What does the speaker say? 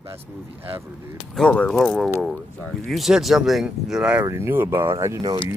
Best movie ever, dude. Hold on, whoa, whoa, whoa. Sorry. You said something that I already knew about. I didn't know you.